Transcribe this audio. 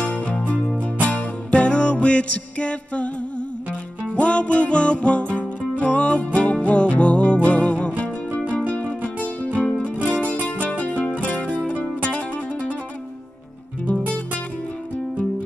Better we're together. Whoa, whoa, whoa, whoa, whoa, whoa, whoa, whoa, whoa.